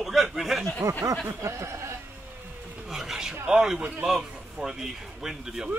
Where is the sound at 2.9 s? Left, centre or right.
Centre.